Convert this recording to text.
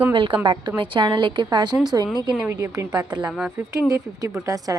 Welcome back to my channel AK Fashion. So இன்றைக்கி என்ன video அப்படின்னு பார்த்துடலாமா? 15 day 50 buttas.